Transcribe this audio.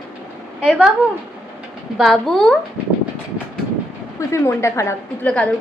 এই বাবু, বাবু, কুলফির মনটা খারাপ, পুতুলাকে আদর।